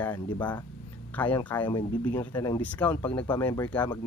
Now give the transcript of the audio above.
Di ba? Kayang-kaya mo yun. Bibigyan kita ng discount pag nagpa-member ka.